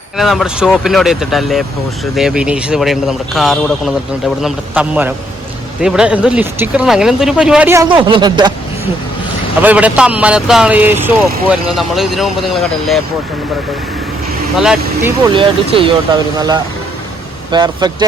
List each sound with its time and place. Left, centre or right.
0.2 s speech: centre
9.6 s speech: centre
14.5 s speech: centre
15.3 s speech: centre
17.5 s speech: centre